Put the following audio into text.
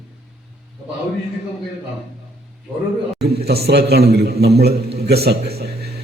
അപ്പൊ ആ ഒരു രീതിയിൽ നമുക്കതിനെ കാണാം. ഓരോരോ തസ്രാക്കാണെങ്കിലും നമ്മൾ ഗസാക്ക്.